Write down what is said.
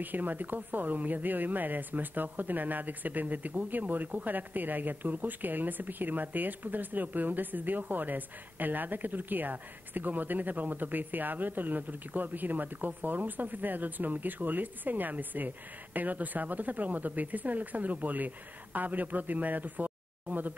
Επιχειρηματικό φόρουμ για 2 ημέρες με στόχο την ανάδειξη επενδυτικού και εμπορικού χαρακτήρα για Τούρκους και Έλληνες επιχειρηματίες που δραστηριοποιούνται στις δύο χώρες, Ελλάδα και Τουρκία. Στην Κομοτηνή θα πραγματοποιηθεί αύριο το Ελληνοτουρκικό Επιχειρηματικό Φόρουμ στο Αμφιθέατρο της Νομικής Σχολής στις 9:30, ενώ το Σάββατο θα πραγματοποιηθεί στην Αλεξανδρούπολη. Αύριο, πρώτη μέρα του φόρουμ,